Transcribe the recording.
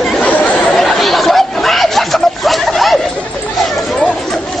Pero amigo, suéltame, déjame, suéltame.